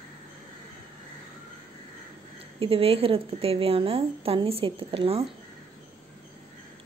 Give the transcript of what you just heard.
இது வேகிறதுக்கு தேவையான தண்ணி சேர்த்துக்கலாம்.